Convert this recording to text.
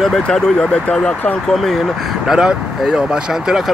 You better do, you better rock and come in. That, hey yo, Bashan tell.